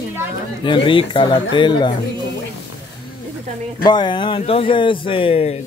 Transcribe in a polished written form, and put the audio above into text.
Bien rica la tela. Bueno, entonces.